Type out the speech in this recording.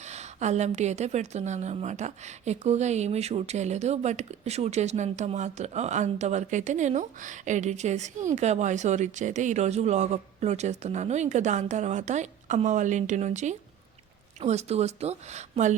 అల్లం టీ అయితే పెడుతున్నాను అనమాట. ఎక్కువగా ఏమీ షూట్ చేయలేదు, బట్ షూట్ చేసినంత మాత్రం అంతవరకు అయితే నేను ఎడిట్ చేసి ఇంకా వాయిస్ ఓవర్ ఇచ్చి అయితే ఈరోజు వ్లాగ్ అప్లోడ్ చేస్తున్నాను. ఇంకా దాని తర్వాత అమ్మ వాళ్ళ ఇంటి నుంచి వస్తూ వస్తూ మళ్ళీ.